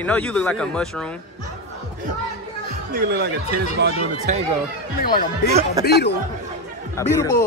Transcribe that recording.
You know you look like a mushroom. Nigga look like a tennis ball doing a tango. Nigga like a beetle. Beetle.